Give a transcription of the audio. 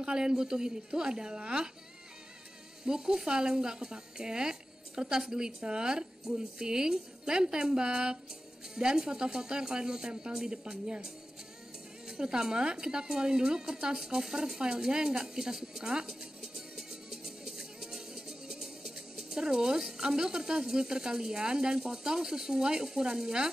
Kalian butuhin itu adalah buku file yang nggak kepake, kertas glitter, gunting, lem tembak, dan foto-foto yang kalian mau tempel di depannya. Pertama, kita keluarin dulu kertas cover filenya yang nggak kita suka. Terus, ambil kertas glitter kalian dan potong sesuai ukurannya.